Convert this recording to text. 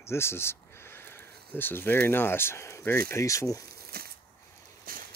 This is very nice, very peaceful.